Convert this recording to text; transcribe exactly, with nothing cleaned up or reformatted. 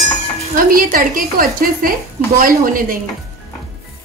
अब ये तड़के को अच्छे से बॉईल होने देंगे।